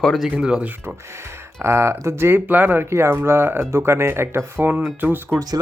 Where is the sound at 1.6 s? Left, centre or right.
Right.